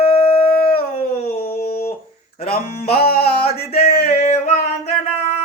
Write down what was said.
रंभादि देवांगना.